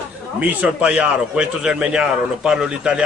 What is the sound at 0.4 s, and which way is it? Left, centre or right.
Speech, right.